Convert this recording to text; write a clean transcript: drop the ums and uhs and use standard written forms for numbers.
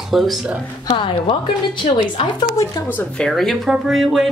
Close up. Hi, welcome to Chili's. I felt like that was a very appropriate way